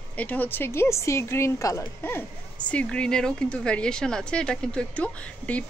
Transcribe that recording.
এটা হচ্ছে গিয়ে sea green colour. হ্যাঁ, সি গ্রিনেরও কিন্তু ভ্যারিয়েশন আছে, এটা কিন্তু একটু ডিপ।